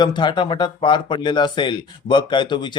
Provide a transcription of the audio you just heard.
थाटामाटात पार पडलेला असेल. बघ काय तो विचार.